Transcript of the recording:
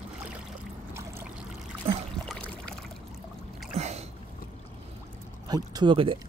はい、というわけで、